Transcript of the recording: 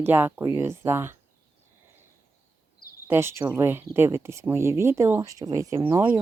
Дякую за те, що ви дивитесь мої відео, що ви зі мною.